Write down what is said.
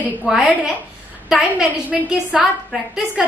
Required है। Time management के साथ प्रैक्टिस।